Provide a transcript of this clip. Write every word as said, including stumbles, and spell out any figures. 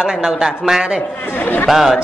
នៅតែអាត្មាទេបើ។